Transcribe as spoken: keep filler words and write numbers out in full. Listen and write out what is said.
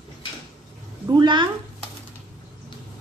Dulang.